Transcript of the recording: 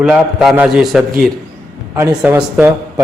गुलाब तानाजी सदगीर आणि समस्त.